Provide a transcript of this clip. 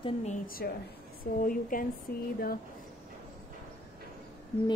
The nature. So you can see the